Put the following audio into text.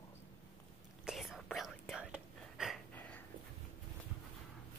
These are really good.